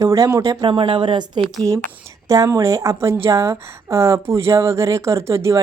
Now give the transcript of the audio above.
एवढ्या मोठ्या प्रमाणावर असते की त्यामुळे आपण ज्या पूजा वगैरे करतो दिवाळी.